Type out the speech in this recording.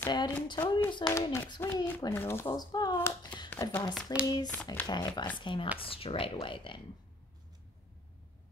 Say I didn't tell you so next week when it all falls apart. Advice, please. Okay, advice came out straight away then.